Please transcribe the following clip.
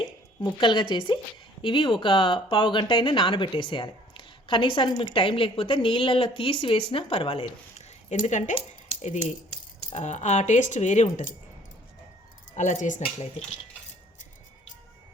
ముక్కలుగా చేసి ఇవి ఒక పావు గంట అయినా నానబెట్టేసేయాలి. కనీసానికి మీకు టైం లేకపోతే నీళ్ళల్లో తీసి వేసినా పర్వాలేదు, ఎందుకంటే ఇది ఆ టేస్ట్ వేరే ఉంటుంది అలా చేసినట్లయితే.